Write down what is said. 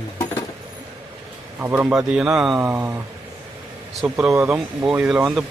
அப்புறம் பார்த்தீங்கன்னா சுப்ரபாதம். இதில் வந்து.